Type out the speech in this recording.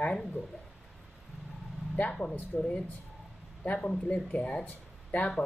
And go back. Tap on storage, tap on clear cache, tap.